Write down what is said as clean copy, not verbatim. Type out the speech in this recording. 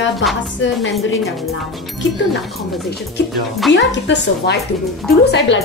Bahasa Mandarin yang lama. Kita nak conversation. Biar kita survive dulu. Dulu saya belajar.